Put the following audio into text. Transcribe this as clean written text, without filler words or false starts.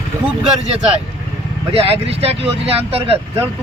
खूप गरजेचं आहे. म्हणजे ॲग्रीस्टॅक योजनेअंतर्गत जर